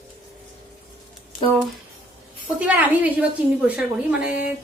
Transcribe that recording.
তো প্রতিবার আমি বেশিরভাগ চিমনি পরিষ্কার করি, মানে।